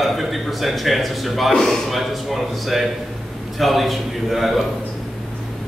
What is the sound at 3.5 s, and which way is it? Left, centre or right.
A man's voice, centre.